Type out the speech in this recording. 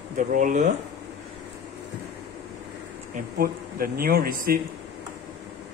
The roller and put the new receipt.